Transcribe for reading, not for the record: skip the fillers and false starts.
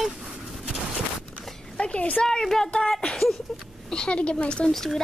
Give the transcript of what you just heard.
Okay, sorry about that. I had to get my swimsuit.